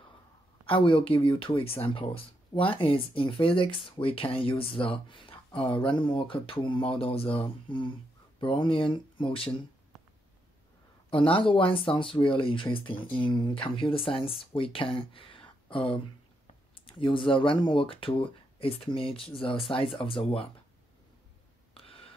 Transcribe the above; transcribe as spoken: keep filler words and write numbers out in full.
I will give you two examples. One is in physics, we can use the uh, random walk to model the um, Brownian motion. Another one sounds really interesting. In computer science, we can uh, use the random walk to estimate the size of the web.